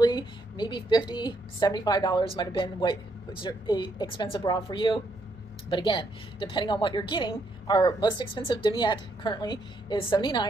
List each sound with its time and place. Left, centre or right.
0.0 s a woman's voice: centre